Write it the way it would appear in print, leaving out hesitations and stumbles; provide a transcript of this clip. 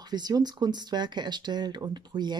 Visionskunstwerke erstellt und Projekte.